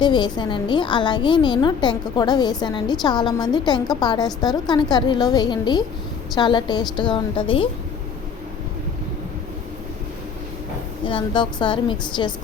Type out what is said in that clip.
వేసానండి. అలాగే నేను టెంక కూడా వేసానండి. చాలామంది టెంక పాడేస్తారు, కానీ కర్రీలో వేయండి, చాలా టేస్ట్గా ఉంటుంది. ఇదంతా ఒకసారి మిక్స్ చేసుకు.